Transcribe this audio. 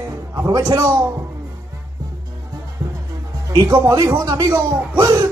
Aprovechelo. Y como dijo un amigo,